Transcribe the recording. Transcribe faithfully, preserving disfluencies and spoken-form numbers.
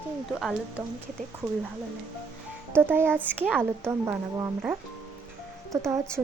কিন্তু আলুর দম খেতে খুবই ভালো লাগে। তো তাই আজকে আলুর দম বানাবো আমরা। তো তার জন্য।